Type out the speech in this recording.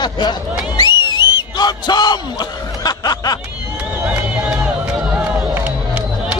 Kom, Tom!